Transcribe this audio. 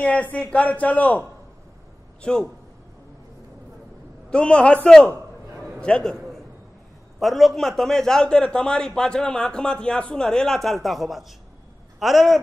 એસી કર ચલો, શું તુમ હસો જગ. પરલોકમાં તમે જાઓ ત્યારે તમારી પાછળ આંખમાંથી આંસુના રેલા ચાલતા હોવા છે. અરે.